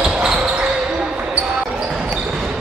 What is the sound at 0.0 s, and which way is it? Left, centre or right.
Basketball bounce, centre.